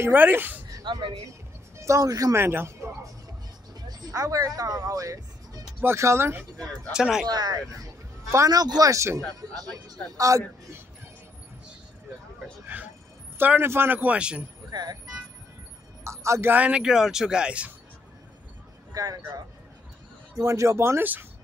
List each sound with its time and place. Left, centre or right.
0.0 s speech: right
0.9 s speech: right
1.8 s speech: right
2.3 s speech: right
3.9 s speech: right
5.8 s speech: right
6.9 s speech: centre
7.2 s speech: right
8.5 s speech: right
12.7 s speech: right
14.7 s speech: right
16.0 s music: right
16.5 s speech: centre
20.3 s speech: right